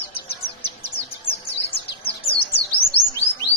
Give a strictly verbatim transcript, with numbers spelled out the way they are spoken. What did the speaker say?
(no speech)